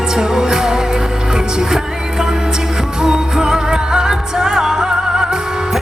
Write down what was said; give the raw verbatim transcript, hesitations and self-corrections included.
เท่าไร ไม่ใช่ใครคนที่คู่ควรรักเธอ